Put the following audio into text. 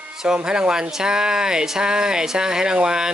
ชมให้รางวัลใช่ใช่ใช่ให้รางวัล